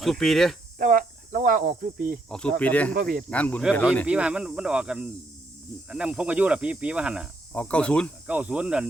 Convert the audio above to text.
สู่ปีเด้ แต่ว่าเราว่าออกทุกปี ออกสู่ปีเด้ บุญพระเวท งานบุญ เออ เป็นแล้วนี่ ปีว่ามันออกกันอันนั้นผมก็อยู่ละปีว่าหั่นน่ะ ออก90 90นั่น